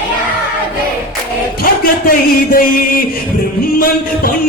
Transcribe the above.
തകതൈതൈ Brahman.